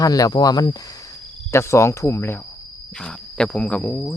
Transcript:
ทันแล้ว เพราะว่ามันจะ 2 ทุ่มแล้วนะครับ แต่ผมก็ โอ้